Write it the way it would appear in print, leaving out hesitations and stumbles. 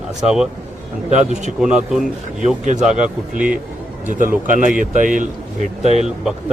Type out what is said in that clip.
असावं आणि त्या दृष्टिकोनातून योग्य जागा कुठली, जिथं लोकांना येता येईल, भेटता येईल, बघता.